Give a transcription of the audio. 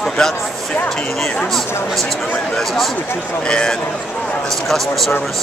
For about 15 years since we went in business, and this customer service.